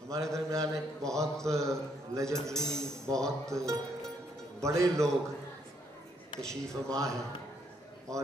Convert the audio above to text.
हमारे दरमियान एक बहुत लेजेंडरी, बहुत बड़े लोग तशरीफ़ फरमा हैं। और।